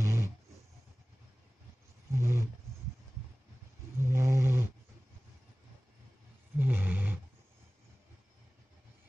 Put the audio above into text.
(no speech)